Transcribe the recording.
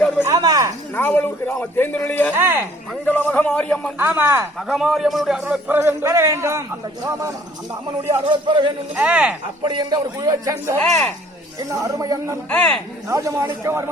ஆமா. நாவலூர் கிராம தேர்ந்தருளிய மங்கள மகமாரியம்மன். ஆமா. மகமாரியம்மனுடைய அருளை பெற வேண்டும். பெற வேண்டும். அந்த கிராமம் அந்த அம்மனுடைய அருளை பெற வேண்டும். அப்படி என்று அவர் குழுவை சேர்ந்த என்ன அருமை அண்ணன் ராஜமாணிக்கம்.